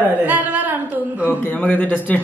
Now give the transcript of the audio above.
വേറെ വേറെ ആണ് തോന്നുന്നു. ഓക്കെ, നമുക്കിത് ടെസ്റ്റ്.